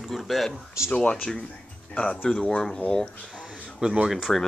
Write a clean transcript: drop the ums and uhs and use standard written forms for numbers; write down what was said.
Go to bed. Still watching Through the Wormhole with Morgan Freeman.